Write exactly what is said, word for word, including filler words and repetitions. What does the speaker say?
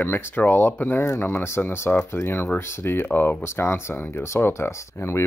I mixed her all up in there, and I'm gonna send this off to the University of Wisconsin and get a soil test. And we